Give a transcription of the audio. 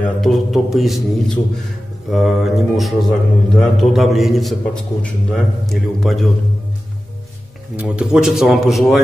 То поясницу не можешь разогнуть, да, то давление подскочит, да, или упадет. Вот, и хочется вам пожелать.